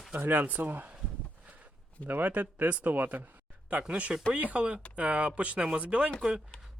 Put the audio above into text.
Глянцево. Давайте тестувати. Так, ну що, поїхали. Почнемо з біленької.